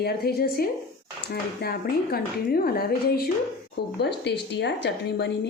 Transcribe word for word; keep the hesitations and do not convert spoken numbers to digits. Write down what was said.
તૈયાર થઈ જશે. આ રીતના આપણે કન્ટિન્યુ હલાવી જઈશું. ખૂબ જ ટેસ્ટી આ ચટણી બનીને.